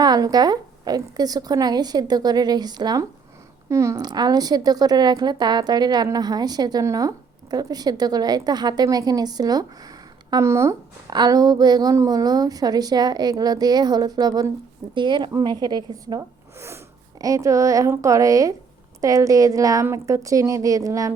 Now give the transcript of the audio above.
আলুটা কিছুক্ষণ আগে সিদ্ধ করে রেখেছিলাম। আলু সিদ্ধ করে রাখলে তাড়াতাড়ি রান্না হয়, সেজন্য সিদ্ধ করে এই তো হাতে মেখে নিচ্ছিলো আম্মু। আলু, বেগুন, মূলো, সরিষা এগুলো দিয়ে হলুদ লবণ দিয়ে মেখে রেখেছিল। এই তো এখন কড়াইয়ে তেল দিয়ে দিলাম, একটু চিনি দিয়ে দিলাম।